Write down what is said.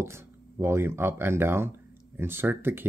Volume up and down. Insert the